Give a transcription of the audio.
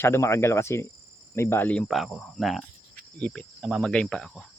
Masyado makagalaw kasi may bali yung paa ko na ipit, namamaga yung paa ko.